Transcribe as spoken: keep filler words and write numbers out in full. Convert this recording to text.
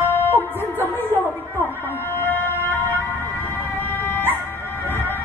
หม่อมฉันจะไม่ยอมอีกต่อไป